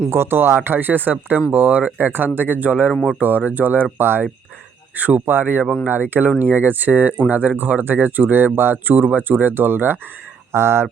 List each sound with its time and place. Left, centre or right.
0.1 s speech: right
3.9 s speech: right
4.9 s speech: right
10.5 s speech: right